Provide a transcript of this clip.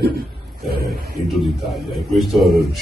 In tutta Italia. E questo.